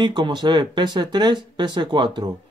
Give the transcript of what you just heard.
Como se ve, PS3, PS4.